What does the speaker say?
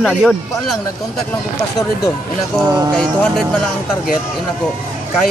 Na gyud. Kuan lang, nag-contact lang kong pastor dito. Ina ko kay 200 man lang ang target, ina ko.